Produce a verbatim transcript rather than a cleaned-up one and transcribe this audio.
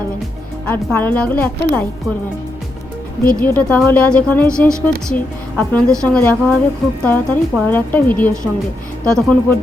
আর ভালো লাগলে একটা লাইক করবেন। ভিডিওটা তাহলে আজ এখানেই শেষ করছি। আপনাদের সঙ্গে দেখা হবে খুব তাড়াতাড়ি পরের একটা ভিডিওর সঙ্গে। ততক্ষণ পর্যন্ত।